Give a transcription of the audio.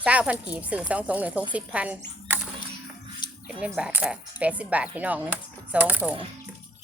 20,000 กีบ ซื้อสองถุง หนึ่งถุง 10,000 เป็นเงินบาทก็ 80 บาทพี่น้องนี่ สองถุง